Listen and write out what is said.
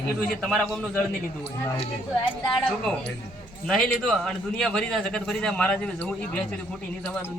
કીધું છે તમારા ગામનું જળ નહીં લીધું હોય. શું કહું? નહીં લીધું. અને દુનિયા ભરી જાય, જગત ભરી જાય, મારા જેવી જવું એ ભેંસ ખોટી નહીં થવા દઉં.